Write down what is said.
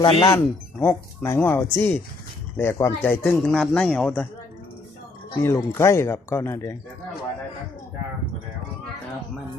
ล้านล้านหกนายหัวเอาจี้ แหล่ความใจตึงขนาดไหนเอาตะ นี่ลุงไข่ครับก็น่าแดง ครับมัน